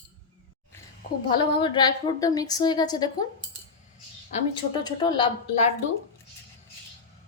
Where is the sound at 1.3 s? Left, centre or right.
Centre.